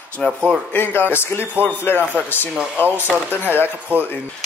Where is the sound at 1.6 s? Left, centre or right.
Right.